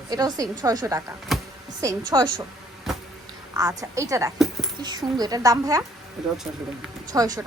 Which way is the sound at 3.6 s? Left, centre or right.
Centre.